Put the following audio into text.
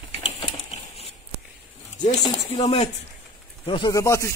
10 kilometrów. Proszę zobaczyć.